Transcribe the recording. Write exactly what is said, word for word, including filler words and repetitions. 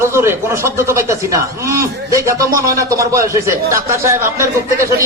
জোরে, কোনো শব্দ তো পাইতাছি না। হম, দেখা তো মনে হয় না তোমার বয়স হয়েছে। ডাক্তার সাহেব, আপনার মুখ থেকে সরিয়ে।